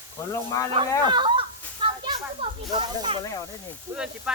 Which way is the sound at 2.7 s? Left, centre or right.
Centre.